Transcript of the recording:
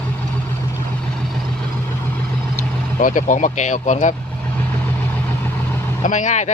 รอเจ้าของมาแกะออกก่อนครับ ทำไมง่ายแท้